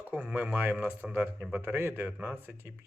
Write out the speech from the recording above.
Ми маємо на стандартній батареї 19,5.